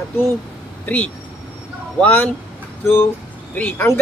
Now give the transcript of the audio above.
2, 3. 1, 2, 3. Hanggang